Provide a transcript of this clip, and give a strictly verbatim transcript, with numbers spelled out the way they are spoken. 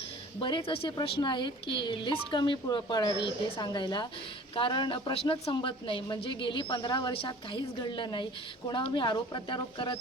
बरेच असे प्रश्न आहेत की लिस्ट कमी प- पडावी इथे सांगायला, कारण प्रश्नच संपत नाही. म्हणजे गेली पंधरा वर्षात काहीच घडलं नाही. कोणावर मी आरोप प्रत्यारोप करत.